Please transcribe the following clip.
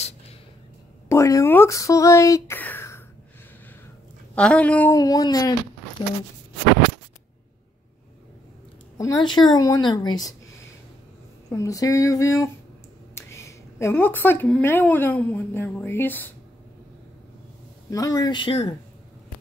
But it looks like, I don't know who won that though. I'm not sure who won that race. From the stereo view, it looks like Megalodon won that race. I'm not very sure.